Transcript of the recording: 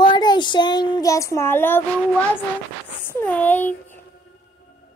What a shame, guess my lover was a snake.